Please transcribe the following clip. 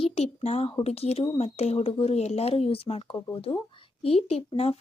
ಈ ಟಿಪ್ನ ಹುಡುಗಿರು ಮತ್ತು ಹುಡುಗರು ಎಲ್ಲರೂ ಯೂಸ್ ಮಾಡ್ಕೋಬೋದು. ಈ ಟಿಪ್ನ.